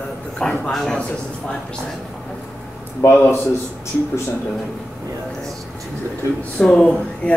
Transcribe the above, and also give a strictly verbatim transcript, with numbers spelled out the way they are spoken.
The current bylaw says it's five percent. Bylaw says two percent, I think. Yeah, okay. Is it two? So, yeah.